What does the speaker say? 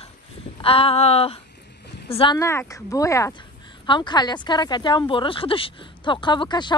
Занак бояд ҳам коляскара кати, ҳам бораш худаш тоқа бикаша.